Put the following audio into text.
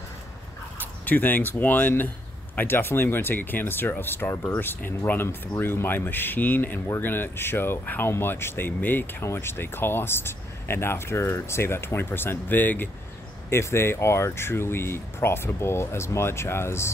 Two things. One, I definitely am going to take a canister of Starrburst and run them through my machine, and we're going to show how much they make, how much they cost, and after, say, that 20% VIG, if they are truly profitable as much as